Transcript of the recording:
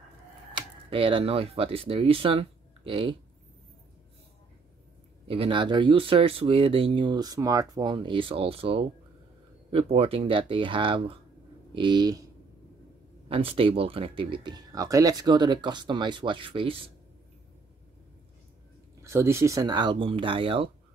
Okay, I don't know if what is the reason. Okay, even other users with a new smartphone is also reporting that they have a unstable connectivity. Okay, let's go to the customized watch face. So this is an album dial.